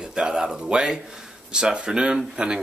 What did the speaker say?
Get that out of the way this afternoon, pending.